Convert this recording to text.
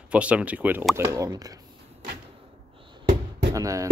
For 70 quid all day long. And then